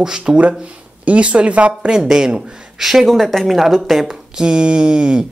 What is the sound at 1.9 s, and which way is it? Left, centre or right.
Speech, centre.